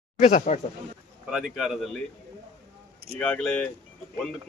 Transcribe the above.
ಪ್ರಾಧಿಕಾರದಲ್ಲಿ ಈಗಾಗಲೇ 1.